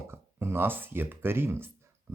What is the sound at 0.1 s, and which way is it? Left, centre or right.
Speech, right.